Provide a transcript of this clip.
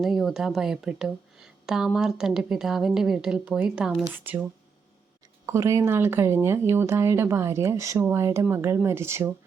യൂദാ ഭയപ്പെട്ടു. താമാർ തന്റെ പിതാവിന്റെ വീട്ടിൽ പോയി താമസിച്ചു. കുറേനാൾ കഴിഞ്ഞ് യൂദായുടെ ഭാര്യ ഷൂവായുടെ മകൾ മരിച്ചു.